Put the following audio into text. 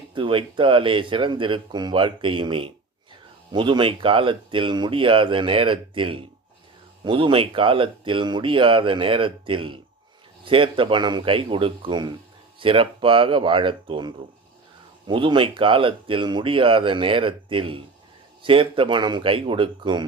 வைத்தாலே சிறந்திருக்கும் வாழ்க்கையுமே. முதுமை காலத்தில் முடியாத நேரத்தில், முதுமை காலத்தில் முடியாத நேரத்தில் சேர்த்த பணம் கை கொடுக்கும், சிறப்பாக வாழத் தோன்றும். முதுமை காலத்தில் முடியாத நேரத்தில் சேர்த்த பணம் கை கொடுக்கும்.